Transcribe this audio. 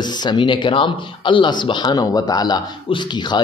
सामीन कराम, अल्लाह सुब्हानहू व तआला उसकी।